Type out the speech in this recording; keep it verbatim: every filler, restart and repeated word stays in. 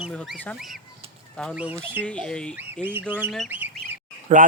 হতে চান, তাহলে অবশ্যই এই এই ধরনের।